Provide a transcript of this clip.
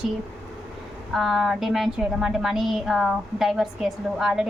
Demand చేయడం, అంటే money, divorce కేసులు ఆల్రెడీ.